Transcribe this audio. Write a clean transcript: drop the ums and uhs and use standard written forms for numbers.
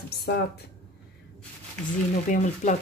بساط زينوا بهم البلاطو.